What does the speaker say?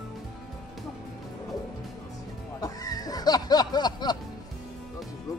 Dat is.